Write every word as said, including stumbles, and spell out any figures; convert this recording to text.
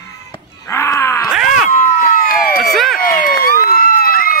Yeah! That's it!